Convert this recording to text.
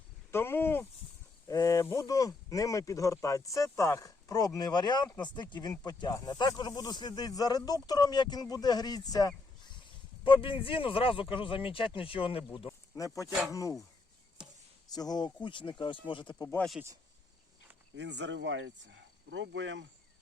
Тому буду ними підгортати. Це так, пробний варіант, наскільки він потягне. Також буду слідити за редуктором, як він буде грітися. По бензину зразу кажу, замічати нічого не буду. Не потягнув цього окучника, ось можете побачити, він заривається. Пробуємо.